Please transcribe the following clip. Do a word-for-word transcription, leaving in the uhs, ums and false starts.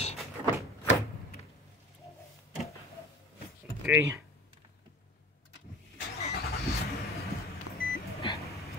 Okay.